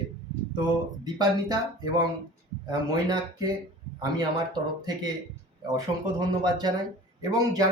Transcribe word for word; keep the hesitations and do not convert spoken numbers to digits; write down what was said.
তো দীপান্বিতা এবং মৈনাককে আমি আমার তরফ থেকে অসংখ্য ধন্যবাদ জানাই এবং যারা।